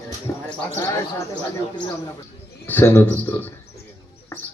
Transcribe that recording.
શેનો ધંધો છે?